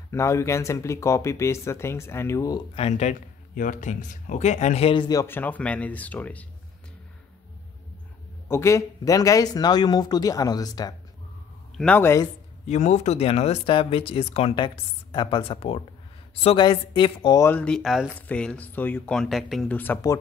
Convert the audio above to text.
Now you can simply copy paste the things and you entered your things. Okay, and here is the option of manage storage. Okay, then guys, now you move to the another step. Now guys, you move to the another step, which is contacts Apple support. So guys, if all the else fails, so you contacting the support.